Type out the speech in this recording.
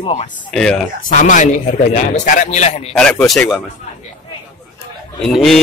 Mas. Iya. Sama ini harganya. Wis karek milih ini. Karek bose gua, Mas. Ini.